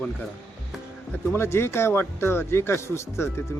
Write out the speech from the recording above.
करा. तुम्हाला जे काय वाटतं, जे काय सुचतं ते तुम्ही.